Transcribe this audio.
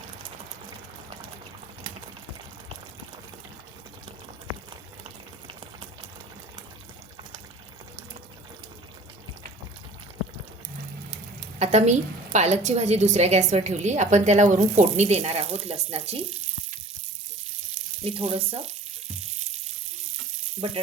आता मी पालकची भाजी दुसऱ्या गॅसवर ठेवली. आपण त्याला वरून फोडणी देणार आहोत लसणाची. मी थोडंसं बटर.